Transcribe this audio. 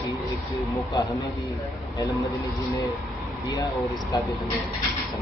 एक मौका हमें भी एलएम मदनी जी ने दिया और इस काबिल हमें।